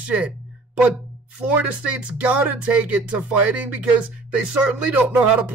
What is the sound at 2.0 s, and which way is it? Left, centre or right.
Speech, right.